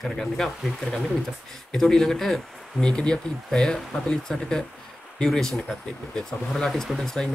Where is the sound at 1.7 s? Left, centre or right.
Centre.